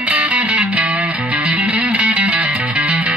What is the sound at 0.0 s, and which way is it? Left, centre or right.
Music, right.